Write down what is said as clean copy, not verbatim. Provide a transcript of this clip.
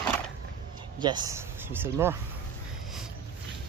Yes, we say more.